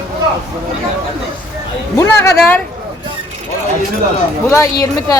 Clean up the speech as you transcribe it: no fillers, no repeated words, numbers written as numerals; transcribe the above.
Bu ne kadar? Bu da 20 TL.